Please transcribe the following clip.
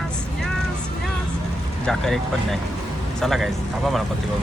जाकर एक पण नाही. चला काय, थांबा मला पत्ती.